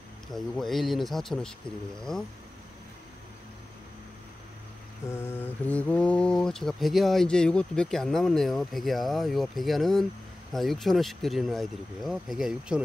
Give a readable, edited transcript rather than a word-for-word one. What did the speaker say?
자, 요거 에일리는 4,000원씩 드리고요. 그리고 제가 백야 이제 요것도 몇 개 안 남았네요. 백야, 요 백야는 6,000원씩 드리는 아이들이고요. 백야 6,000원.